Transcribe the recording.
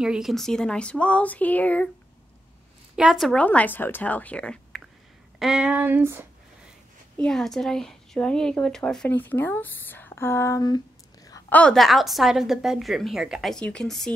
Here you can see the nice walls here. Yeah, it's a real nice hotel here. And yeah, do I need to give a tour for anything else? Oh, the outside of the bedroom here, guys. You can see.